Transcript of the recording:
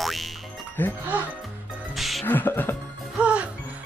え？